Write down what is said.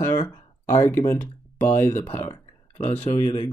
Power, argument by the power. And I'll show you an